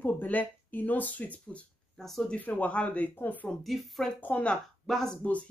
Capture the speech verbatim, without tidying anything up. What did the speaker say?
Belle e no sweet put. Na so different wahala dey come from different corner, gbas gbos.